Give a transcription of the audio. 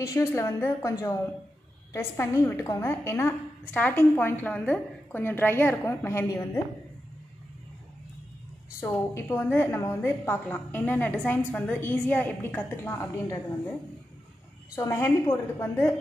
டிஷ்யூஸில் வந்து கொஞ்சம் ப்ரெஸ் பண்ணி விட்டுக்கோங்க. ஏன்னா ஸ்டார்டிங் பாயிண்டில் வந்து கொஞ்சம் ட்ரையாக இருக்கும் மெஹந்தி வந்து. ஸோ இப்போ வந்து நம்ம வந்து பார்க்கலாம் என்னென்ன டிசைன்ஸ் வந்து ஈஸியாக எப்படி கற்றுக்கலாம் அப்படின்றது வந்து. ஸோ மெஹந்தி போடுறதுக்கு வந்து